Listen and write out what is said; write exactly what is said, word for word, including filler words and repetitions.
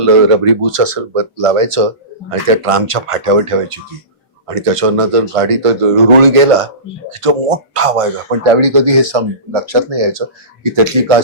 रबरी बूच असं ब- लावायचं आणि त्या ट्रामच्या फाट्यावर ठेवायची ती आणि त्याच्यावरनं जर गाडी तर रुळ गेला की तो मोठा आवाज. पण त्यावेळी कधी हे सम लक्षात नाही यायचं की त्यातली काच.